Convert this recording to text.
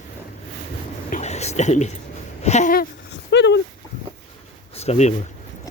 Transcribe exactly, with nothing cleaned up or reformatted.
S'tani mirë. Ujde, ujde. S'ka ndihmë.